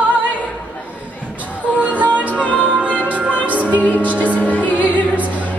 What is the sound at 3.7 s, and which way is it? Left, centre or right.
Music, left.